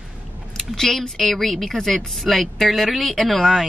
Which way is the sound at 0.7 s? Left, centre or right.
Centre.